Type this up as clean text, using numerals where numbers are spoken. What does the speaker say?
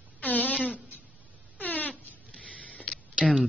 En.